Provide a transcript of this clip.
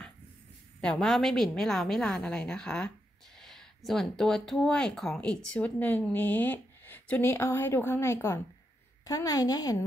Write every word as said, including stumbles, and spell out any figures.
แต่ว่าไม่บิ่นไม่ลาวไม่ลานอะไรนะคะ ส่วนตัวถ้วยของอีกชุดหนึ่งนี้ ชุดนี้เอาให้ดูข้างในก่อน ข้างในเนี่ยเห็น